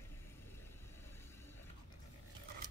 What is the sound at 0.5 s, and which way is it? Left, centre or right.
Vehicle, centre.